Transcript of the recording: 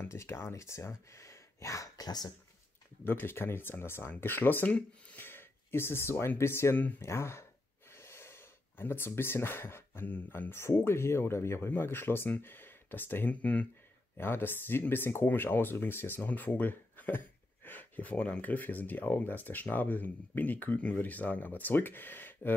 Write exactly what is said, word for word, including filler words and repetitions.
Gar nichts, ja. Ja, klasse. Wirklich kann ich nichts anderes sagen. Geschlossen ist es so ein bisschen, ja, erinnert so ein bisschen an, an Vogel hier oder wie auch immer geschlossen. Das da hinten, ja, das sieht ein bisschen komisch aus. Übrigens, hier ist noch ein Vogel. Hier vorne am Griff, hier sind die Augen, da ist der Schnabel, ein Mini-Küken, würde ich sagen, aber zurück.